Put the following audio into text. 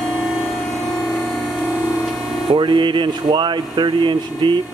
48 inch wide, 30 inch deep.